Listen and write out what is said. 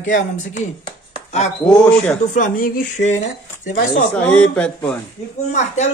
Que é o nome disso aqui? A coxa do Flamengo encher, né? Você vai socando. Isso aí, pé de pano. E com um martelo.